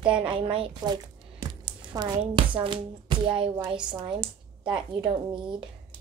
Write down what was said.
Then I might like find some DIY slime that you don't need.